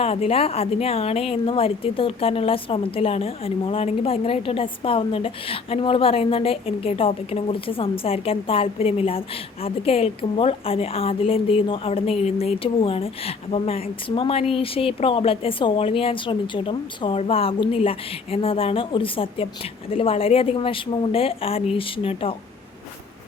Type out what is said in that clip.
ആദില അതിനെയാണ് എന്ന് വരുത്തി തീർക്കാനുള്ള ശ്രമത്തിലാണ്. അനുമോളാണെങ്കിൽ ഭയങ്കരമായിട്ട് ഡെസ്പാവുന്നുണ്ട്. അനുമോൾ പറയുന്നുണ്ട്, എനിക്ക് ഈ ടോപ്പിക്കിനെ കുറിച്ച് സംസാരിക്കാൻ താല്പര്യമില്ല. അത് കേൾക്കുമ്പോൾ ആദില എന്ത് ചെയ്യുന്നു, അവിടെ നിന്ന് എഴുന്നേറ്റ് പോവുകയാണ്. അപ്പം മാക്സിമം അനീഷ് ഈ പ്രോബ്ലത്തെ സോൾവ് ചെയ്യാൻ ശ്രമിച്ചിട്ടും സോൾവ് ആകുന്നില്ല എന്നതാണ് ഒരു സത്യം. അതിൽ വളരെയധികം വിഷമമുണ്ട് അനീഷിന് കേട്ടോ.